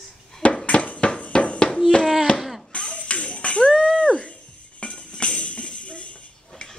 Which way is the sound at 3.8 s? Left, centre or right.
Left.